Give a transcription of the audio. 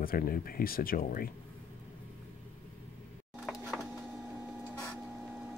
With her new piece of jewelry.